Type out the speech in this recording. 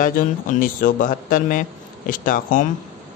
जून 1972 में स्टॉकहोम।